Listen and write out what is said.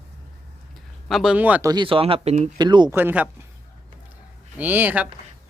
มาเบิ่งงวดตัวที่สองครับ เป็นลูกเพิ่นครับ นี่ครับ